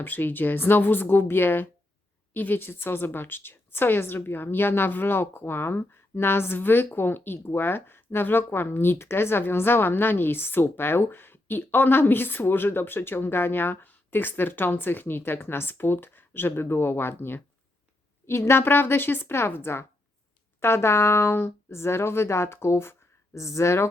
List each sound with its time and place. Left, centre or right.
0.0 s a woman's voice: left